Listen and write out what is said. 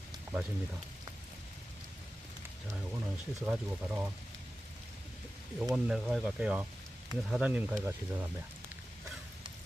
맛입니다. 자, 요거는 씻어 가지고 바로 요건 내가 가져갈게요. 이건 사장님 가져가시더라고요.